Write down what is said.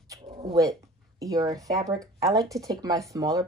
With your fabric, I like to take my smaller